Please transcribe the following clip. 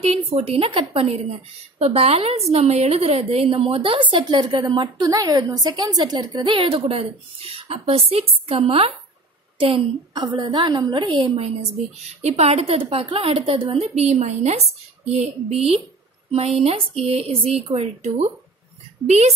14 14 cut பண்ணிடுங்க. இப்போ balance நம்ம எழுதுறது இந்த மொதல் செட்டில் இருக்கிறத மட்டும் தான் எழுதணும், செகண்ட் செட்டில் இருக்கிறத எழுதக்கூடாது. அப்போ 6, 10 அவ்வளோதான் நம்மளோட ஏ மைனஸ் பி. இப்போ அடுத்தது பார்க்கலாம். அடுத்தது வந்து B minus A. B minus A is equal to B.